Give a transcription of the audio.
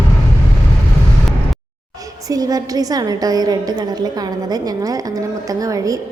Silver trees ആണ് കേട്ടോ ഈ റെഡ് കളറിൽ കാണുന്നത്. ഞങ്ങൾ അങ്ങനെ മുത്തങ്ങ വഴി